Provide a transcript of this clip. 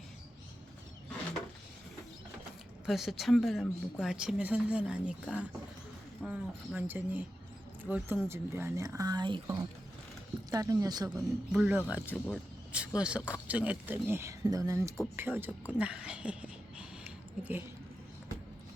벌써 찬바람 불고 아침에 선선하니까 완전히 월동 준비하네. 아, 이거 다른 녀석은 물러가지고 죽어서 걱정했더니 너는 꽃 피워줬구나. 이게.